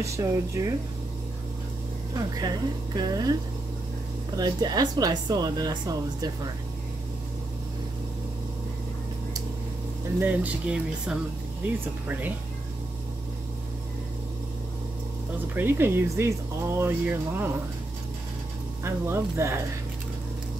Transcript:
Showed you. Okay, good. But that's what I saw that I saw was different. And then she gave me some of these are pretty. Those are pretty. You can use these all year long. I love that.